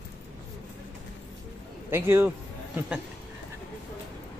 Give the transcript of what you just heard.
Thank you.